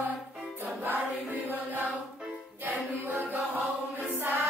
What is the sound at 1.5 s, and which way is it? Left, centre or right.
Chant, right.